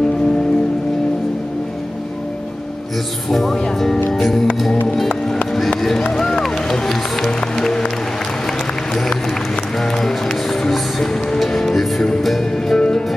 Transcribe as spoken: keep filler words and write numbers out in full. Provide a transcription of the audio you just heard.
It's four in the morning, the end of December. Driving you now just to see if you're better.